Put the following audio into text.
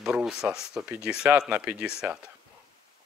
Бруса 150 на 50.